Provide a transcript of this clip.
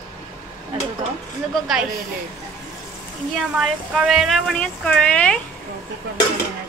देखो देखो गाइस, ये हमारे करेले बने हैं, करेले। तो कुकर में।